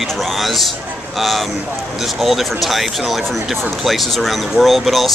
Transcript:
Draws. There's all different types, not only from different places around the world, but also.